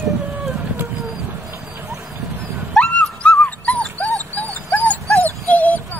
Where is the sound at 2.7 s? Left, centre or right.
Centre.